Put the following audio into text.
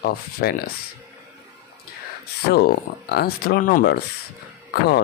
of Venus. So, astronomers call